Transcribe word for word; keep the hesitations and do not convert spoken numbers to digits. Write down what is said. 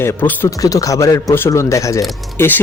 প্রস্তুতকৃত খাবারের প্রচলন দেখা যায়।